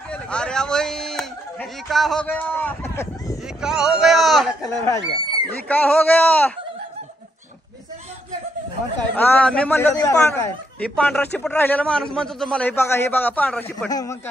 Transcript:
अरे भाई, ये का हो गया, ये का हो गया, ये का हो गया? हा, मी म्हणलं ही पांढरा शिपट राहिलेला माणूस म्हणतो तुम्हाला, हे बघा, हे बघा पांढरा शिपट.